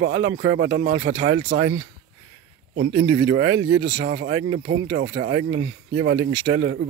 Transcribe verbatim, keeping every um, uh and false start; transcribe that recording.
Überall am Körper dann mal verteilt sein und individuell, jedes Schaf eigene Punkte auf der eigenen jeweiligen Stelle.